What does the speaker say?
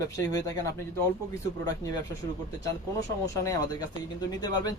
ব্যবসায়ী হয়ে থাকেন, আপনি যদি অল্প কিছু প্রোডাক্ট নিয়ে ব্যবসা শুরু করতে চান, কোনো সমস্যা নেই, আমাদের কাছ থেকে কিন্তু নিতে পারবেন।